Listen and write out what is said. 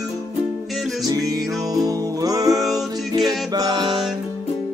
In this mean old world to get by.